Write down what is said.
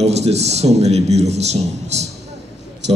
Elvis did so many beautiful songs. So.